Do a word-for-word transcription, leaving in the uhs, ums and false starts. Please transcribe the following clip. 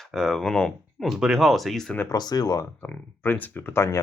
Е, Воно, ну, зберігалося, їсти не просило. Там, в принципі, питання.